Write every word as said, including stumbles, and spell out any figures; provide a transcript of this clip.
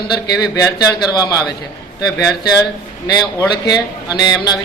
અંદર કેવી ભેળસેળ કરવામાં આવે છે, તો એ ભેળસેળને ઓળખે અને એમના.